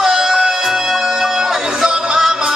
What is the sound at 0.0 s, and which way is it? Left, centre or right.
Music, centre.